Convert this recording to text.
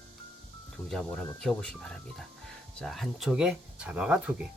둥지자목을 한번 키워보시기 바랍니다. 자, 한쪽에 자마가 2개.